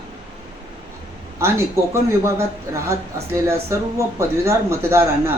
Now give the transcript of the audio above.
आणि कोकण विभागात राहत असलेल्या सर्व पदवीधर मतदारांना.